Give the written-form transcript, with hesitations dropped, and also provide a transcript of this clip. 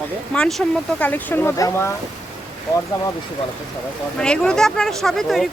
মানসম্মত কালেকশন হবে। জামা, কর জামা বেশি বানাচ্ছে সবাই। মানে এগুলোতে আপনারা সবই তৈরি।